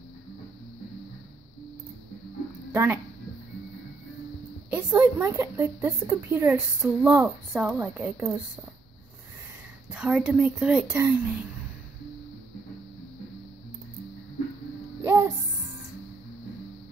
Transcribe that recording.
Darn it. It's like this computer is slow, so like it goes slow. It's hard to make the right timing. Yes.